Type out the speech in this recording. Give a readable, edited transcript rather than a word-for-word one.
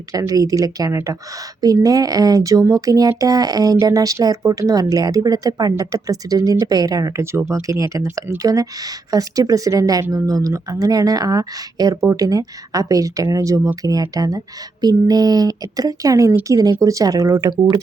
രീതിയിലൊക്കെയാണ് കേട്ടോ. പിന്നെ Jomo Kenyatta international airport എന്ന് പറഞ്ഞില്ലേ, അതിവിടുത്തെ പണ്ടത്തെ പ്രസിഡൻറ്റിന്റെ പേരാണ് കേട്ടോ ജോമോ കെനിയാറ്റ എന്ന്. എനിക്ക് തോന്നുന്നത് ഫസ്റ്റ് പ്രസിഡന്റായിരുന്നു എന്ന് തോന്നുന്നു. അങ്ങനെയാണ് ആ എയർപോർട്ടിന് ആ പേരിട്ടേക്കുന്നത് ജോമോ കെനിയാറ്റ എന്ന്. പിന്നെ ഇത്രയൊക്കെയാണ് എനിക്കിതിനെക്കുറിച്ച് അറിയുള്ളൂ കേട്ടോ. കൂടുതൽ.